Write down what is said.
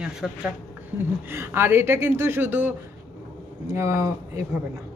আসারটা। আর এটা কিন্তু শুধু এভাবে না।